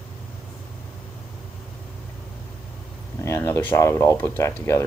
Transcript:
And another shot of it all put back together.